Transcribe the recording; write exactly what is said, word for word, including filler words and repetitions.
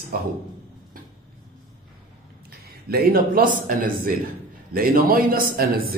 اهو. لقينا plus انزلها، لقينا minus انزلها.